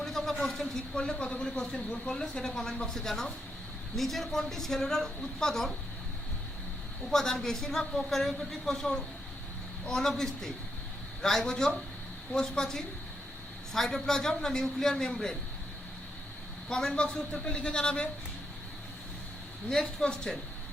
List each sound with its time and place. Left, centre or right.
0.0 s a sound: centre
0.9 s speech: centre
7.1 s speech: centre
16.6 s speech: centre
19.7 s speech: centre